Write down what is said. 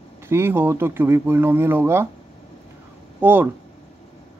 3 हो तो cubic polynomial होगा, और।